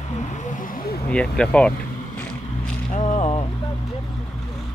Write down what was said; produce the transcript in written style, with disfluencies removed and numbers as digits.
Jäkla fart. Ja.